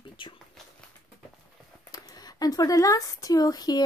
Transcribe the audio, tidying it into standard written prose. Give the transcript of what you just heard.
Bichu. And for the last two here,